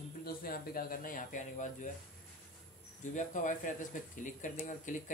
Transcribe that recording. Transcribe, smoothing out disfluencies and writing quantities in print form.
Simple दोस्तों यहाँ पे क्या करना है, यहाँ पे आने के बाद जो है जो भी आपका वाईफाई रहता है उस पर क्लिक कर देंगे और क्लिक।